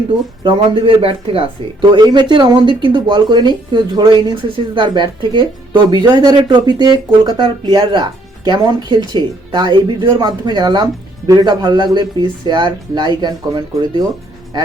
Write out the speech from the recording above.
কিন্তু রমনদীপের ব্যাট থেকে আসে। তো এই ম্যাচে রমনদীপ কিন্তু বল করেনি, কিন্তু ঝোড়ো ইনিংস এসেছে তার ব্যাট থেকে। তো বিজয় হাজারে ট্রফিতে কলকাতার প্লেয়াররা কেমন খেলছে তা এই ভিডিওর মাধ্যমে জানালাম। ভিডিওটা ভালো লাগলে please share, like and comment করে দিও।